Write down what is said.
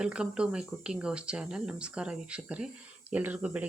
Welcome to my cooking house channel. ನಮಸ್ಕಾರ ವೀಕ್ಷಕರೇ, ಎಲ್ಲರಿಗೂ ಬೆಳಗ್ಗೆ.